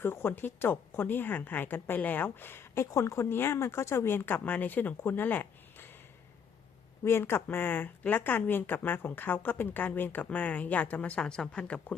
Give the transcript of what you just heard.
คือคนที่จบคนที่ห่างหายกันไปแล้ว ไอ้คนคนนี้มันก็จะเวียนกลับมาในชีวิตของคุณนั่นแหละ เวียนกลับมา และการเวียนกลับมาของเขาก็เป็นการเวียนกลับมา อยากจะมาสานสัมพันธ์กับคุณ